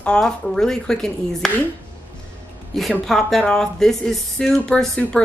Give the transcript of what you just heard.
Off really quick and easy. You can pop that off. This is super, super